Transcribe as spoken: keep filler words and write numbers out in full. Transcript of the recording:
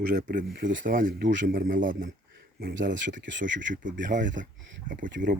Вже при, при доставанні дуже мармеладна. Зараз ще такий сочок чуть підбігає, так, а потім робимо.